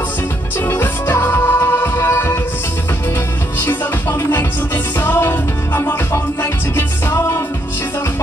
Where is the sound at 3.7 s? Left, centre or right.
Left.